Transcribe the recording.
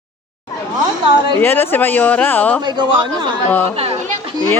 Yan na si Mayora, oh. May gawa na. Oh. Yan.